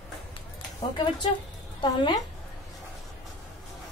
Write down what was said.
Okay बच्चों, तो हमें।